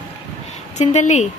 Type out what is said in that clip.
చింతల్లి.